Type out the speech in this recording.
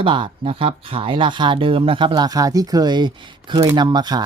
บาทนะครับ ขายราคาเดิมนะครับ ราคาที่เคยนำมาขาย